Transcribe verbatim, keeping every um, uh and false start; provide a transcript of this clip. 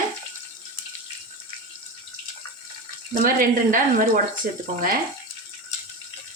இந்த மாதிரி ரெண்டு ரெண்டாக இந்த மாதிரி உடச்சி சேர்த்துக்கோங்க.